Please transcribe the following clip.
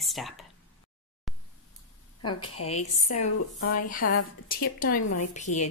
Step. Okay, so I have taped down my page.